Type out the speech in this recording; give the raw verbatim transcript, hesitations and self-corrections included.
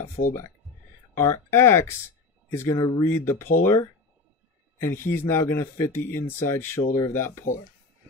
Fullback. Our X is gonna read the puller, and he's now gonna fit the inside shoulder of that puller.